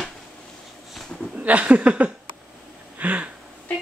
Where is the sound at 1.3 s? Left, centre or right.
Right.